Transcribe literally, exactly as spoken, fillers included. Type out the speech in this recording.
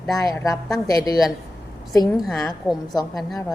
ได้รับตั้งแต่เดือนสิงหาคม สองพันห้าร้อย